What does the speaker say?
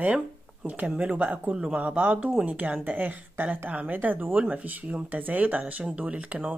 تمام. نكمله بقى كله مع بعضه، ونيجي عند آخر 3 أعمدة دول مفيش فيهم تزايد علشان دول الكنار.